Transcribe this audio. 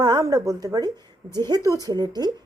বা আমরা বলতে পারি, যেহেতু ছেলেটি